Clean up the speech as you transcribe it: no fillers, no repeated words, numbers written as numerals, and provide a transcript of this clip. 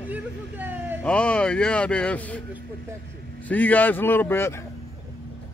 Beautiful day. Oh, yeah, it is. See you guys in a little bit.